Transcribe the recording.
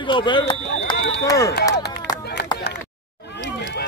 You go, baby. Yes, sir.